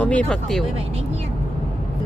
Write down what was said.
มีผักติ๋ว ไปไว้ในเฮียน